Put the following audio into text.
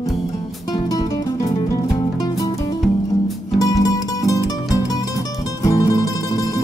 (no speech)